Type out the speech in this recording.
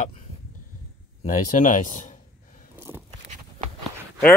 Nice and nice.